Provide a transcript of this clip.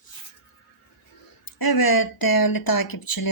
Evet değerli takipçilerim.